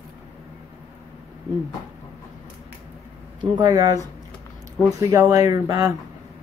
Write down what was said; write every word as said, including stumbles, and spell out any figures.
Mm. Okay, guys. We'll see y'all later. Bye.